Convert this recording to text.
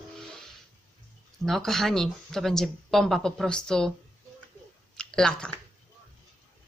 No, kochani, to będzie bomba po prostu lata.